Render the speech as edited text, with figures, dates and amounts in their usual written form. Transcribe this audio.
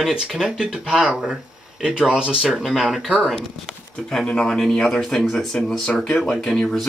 When it's connected to power, it draws a certain amount of current, depending on any other things that's in the circuit, like any resistors.